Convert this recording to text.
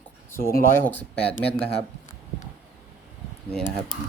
สูง 168 เมตรนะครับ นี่นะครับ